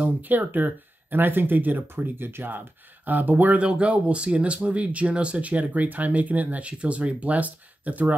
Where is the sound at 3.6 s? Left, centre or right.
Right.